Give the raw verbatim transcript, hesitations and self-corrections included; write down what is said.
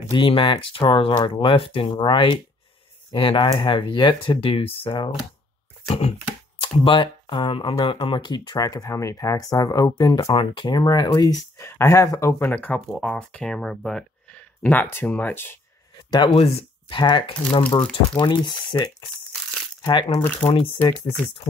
V MAX Charizard left and right, and I have yet to do so. But um, I'm gonna I'm gonna keep track of how many packs I've opened on camera at least. I have opened a couple off camera, but not too much. That was pack number twenty-six. Pack number twenty-six. This is